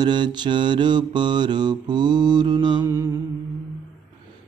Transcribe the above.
চর পরপূর্ণম।